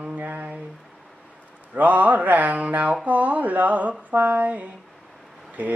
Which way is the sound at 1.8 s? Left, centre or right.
Right.